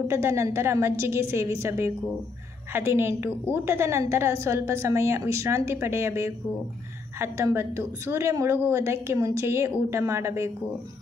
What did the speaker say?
ಊಟದ ನಂತರ ಮಜ್ಜಿಗೆ ಸೇವಿಸಬೇಕು. 18. ಊಟದ ನಂತರ ಸ್ವಲ್ಪ ಸಮಯ ವಿಶ್ರಾಂತಿ ಪಡೆಯಬೇಕು. 19. ಸೂರ್ಯ ಮುಳುಗುವುದಕ್ಕೆ ಮುಂಚೆಯೇ ಊಟ ಮಾಡಬೇಕು.